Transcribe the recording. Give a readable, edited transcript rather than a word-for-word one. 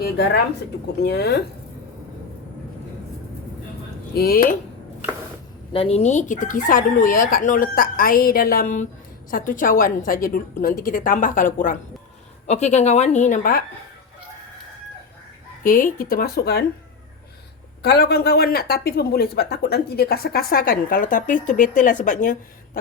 Okey, garam secukupnya. Okey. Dan ini kita kisar dulu ya. Kak Noh letak air dalam satu cawan saja dulu. Nanti kita tambah kalau kurang. Okey kawan-kawan, ni nampak. Okey, kita masukkan. Kalau kawan-kawan nak tapis pun boleh, sebab takut nanti dia kasar-kasar kan. Kalau tapis tu better lah, sebabnya.